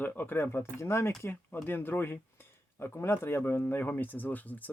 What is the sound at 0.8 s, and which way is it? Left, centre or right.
Speech, left.